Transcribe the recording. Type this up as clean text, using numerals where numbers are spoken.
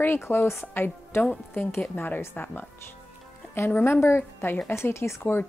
Pretty close. I don't think it matters that much. And remember that your SAT score